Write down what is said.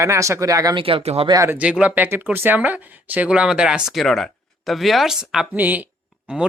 না, আশা করি আগামীকালকে হবে। আর যেগুলো প্যাকেট করছি আমরা সেগুলো আমাদের আজকের অর্ডার। তো ভিউয়ার্স, আপনি।